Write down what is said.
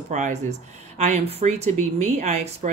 Surprises. I am free to be me. I express